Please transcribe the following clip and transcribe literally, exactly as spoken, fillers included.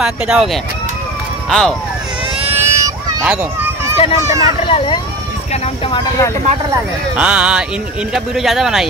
भाग के जाओगे? आओ भागो। इसका नाम टमाटर लाल है। इसका नाम टमाटर लाल है। टमाटर लाल है। हाँ हाँ, इन इनका वीडियो ज़्यादा बनाइए।